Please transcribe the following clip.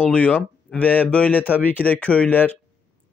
Oluyor. Ve böyle tabii ki de köyler.